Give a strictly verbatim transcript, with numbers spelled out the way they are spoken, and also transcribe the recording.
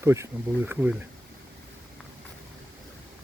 Точно були хвилі.